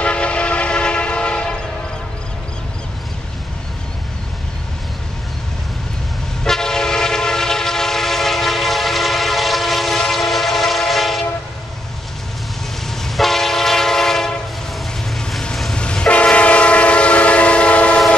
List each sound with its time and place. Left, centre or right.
0.0 s train: centre
6.4 s train: centre
12.9 s train: centre
15.1 s music: centre
15.8 s train: centre